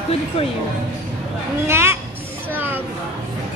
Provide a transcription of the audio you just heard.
Good for you. Next.